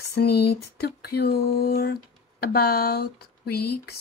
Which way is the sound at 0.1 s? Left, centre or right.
Left.